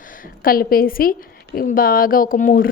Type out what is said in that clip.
కలిపేసి బాగా ఒక 3.